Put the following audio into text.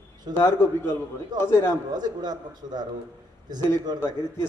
सुधारको विकल्प भनेको अझै राम्रो, अझै गुणात्मक सुधार हो। त्यसैले गर्दाखेरि।